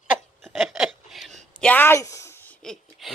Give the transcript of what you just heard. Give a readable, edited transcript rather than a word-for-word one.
Yes.